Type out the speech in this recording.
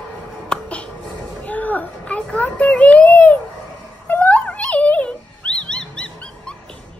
I got the ring. I love ring.